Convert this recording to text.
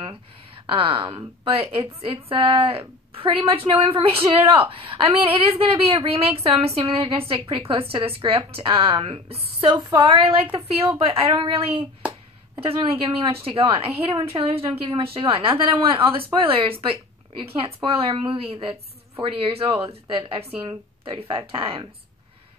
But it's pretty much no information at all. I mean, it is going to be a remake, so I'm assuming they're going to stick pretty close to the script. So far, I like the feel, but I don't really, that doesn't really give me much to go on. I hate it when trailers don't give you much to go on. Not that I want all the spoilers, but you can't spoil a movie that's 40 years old that I've seen 35 times.